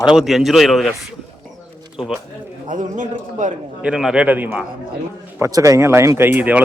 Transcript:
65 ரூபா 20 காசு. சூப்பர். அது இன்னும் இருக்கும் பாருங்க. இருங்கண்ணா, ரேட் அதிகமா. பச்சை காய்ங்க, லைன் கை. இது எவ்வளோ?